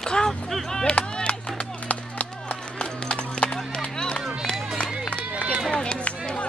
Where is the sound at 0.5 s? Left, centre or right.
Centre.